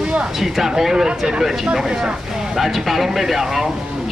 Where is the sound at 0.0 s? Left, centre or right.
Right.